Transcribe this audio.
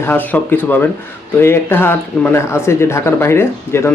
হাঁস সব কিছু পাবেন। তো এই একটা হাট মানে আছে যে ঢাকার বাইরে, যেটা।